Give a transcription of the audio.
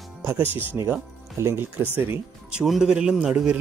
ഭഗശിശ്നിക അല്ലെങ്കിൽ ക്രിസരി, ചൂണ്ടുവിരലും നടുവിരലും.